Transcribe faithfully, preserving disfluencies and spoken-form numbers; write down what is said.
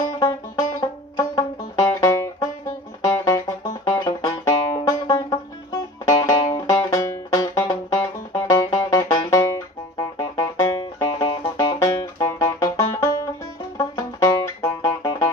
(no speech)